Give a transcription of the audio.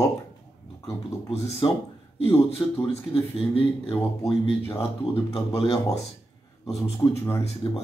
Do campo da oposição, e outros setores que defendem o apoio imediato ao deputado Baleia Rossi. Nós vamos continuar esse debate.